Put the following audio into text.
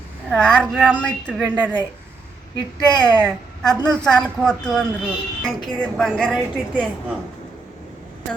6 gram ಇತ್ತು ಬೆಂಡಲೆ ಇಟ್ಟೆ, ಅದನ್ನೂ ಸಾಲಕ್ಕೆ ಹೋತು ಅಂದರು. ಬ್ಯಾಂಕಿಗೆ ಬಂಗಾರ ಇಟ್ಟಿದ್ದೆ.